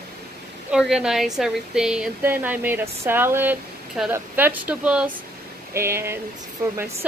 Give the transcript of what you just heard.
Organize everything, and then I made a salad, cut up vegetables, and for myself.